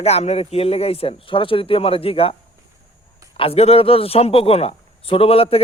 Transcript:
আপনারা কি লেগাইছেন সরাসরি তুই আমার জিগা। আজকে তো সম্পর্ক না, ছোটবেলা থেকে।